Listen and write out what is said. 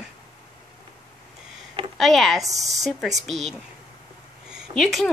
Oh yeah, super speed. You can